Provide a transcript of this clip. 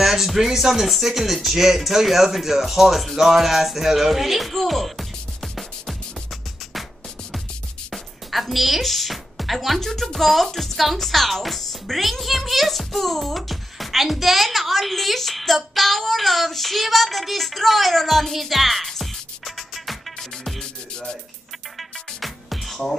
Man, just bring me something sick and legit and tell your elephant to haul his lard ass the hell over here. Very good. Avnish, I want you to go to Skunk's house, bring him his food, and then unleash the power of Shiva the Destroyer on his ass. Like,